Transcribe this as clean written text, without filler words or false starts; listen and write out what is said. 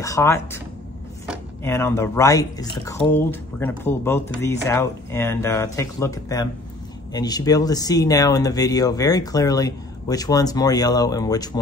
Hot, and on the right is the cold. We're gonna pull both of these out and take a look at them. And you should be able to see now in the video very clearly which one's more yellow and which